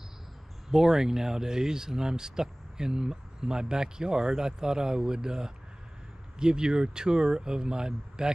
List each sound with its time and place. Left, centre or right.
0.7 s speech: centre